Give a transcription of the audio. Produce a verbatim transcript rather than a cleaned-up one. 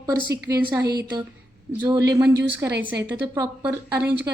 Proper sequence आहे इथं. जो लेमन ज्यूस करायचा आहे तर तो प्रॉपर अरेंज.